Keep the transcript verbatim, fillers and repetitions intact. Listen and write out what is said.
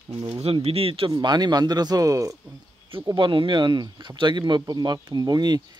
우선 미리 좀 많이 만들어서 쭉 꼽아 놓으면 갑자기 뭐 막 분봉이.